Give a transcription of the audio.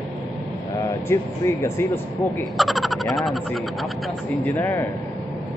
Jeffrey Gasilos Poki. Ayan, si Aptas Engineer.